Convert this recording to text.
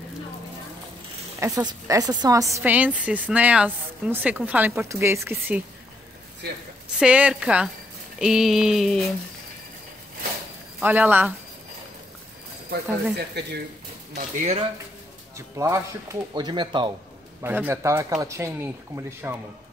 Essas são as fences, né? As, não sei como fala em português, esqueci. Cerca. Cerca. E olha lá. Você pode fazer cerca de madeira, de plástico ou de metal. Mas de metal é aquela chain link, como eles chamam.